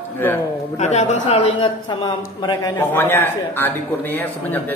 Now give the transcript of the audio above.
Oh, benar. Ada abang selalu ingat sama mereka ini. Pokoknya Adi Kurnia semenjak.